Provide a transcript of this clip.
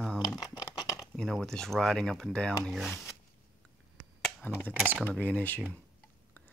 You know, with this riding up and down here, I don't think that's going to be an issue.